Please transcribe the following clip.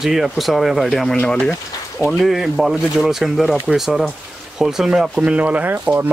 जी आपको सारा वैरायटी यहाँ मिलने वाली है। ओनली बालाजी ज्वेलर्स के अंदर आपको ये सारा होलसेल में आपको मिलने वाला है। और।